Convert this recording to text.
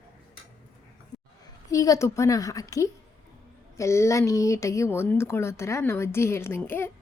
ಈಗ ತುಪ್ಪನ ಹಾಕಿ ಎಲ್ಲ ನೀಟಾಗಿ ಹೊಂದ್ಕೊಳ್ಳೋ ಥರ ನಮ್ಮ ಅಜ್ಜಿ ಹೇಳ್ದಂಗೆ.